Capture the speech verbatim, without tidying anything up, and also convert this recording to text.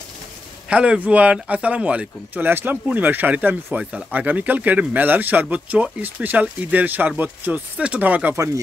Hello everyone, আসসালামু আলাইকুম। চলে আসলাম পূর্ণিমার শাড়িতে, আমি ফয়সাল। আগামীকালকের মেলার সর্বোচ্চ স্পেশাল ঈদের সর্বোচ্চ শ্রেষ্ঠ ধামাকা অফার নিয়ে।